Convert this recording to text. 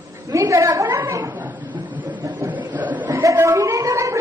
मी तर रागवणार नाही. तर रवी नाही तर काही.